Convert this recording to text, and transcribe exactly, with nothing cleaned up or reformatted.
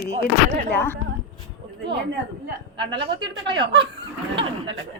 സ്ഥിരീകരിച്ചിട്ടില്ല. കണ്ണെല്ലാം കൊത്തിയെടുത്ത കളയോ?